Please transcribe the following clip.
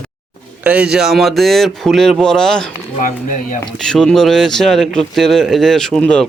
এই যে আমাদের ফুলের বড়া সুন্দর হয়েছে, আর একটু তেলে এই যে সুন্দর।